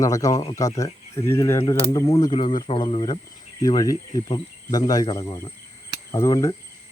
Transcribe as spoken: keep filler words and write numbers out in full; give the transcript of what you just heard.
നടക്കാൻ ഒക്കാത്ത രീതിയിൽ ഏതാണ്ട് രണ്ട് മൂന്ന് കിലോമീറ്ററോളം ദൂരം ഈ വഴി ഇപ്പം ബന്ദായി കിടക്കുകയാണ്. അതുകൊണ്ട്.